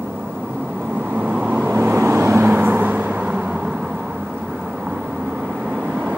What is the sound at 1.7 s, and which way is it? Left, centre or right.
Vehicle, right.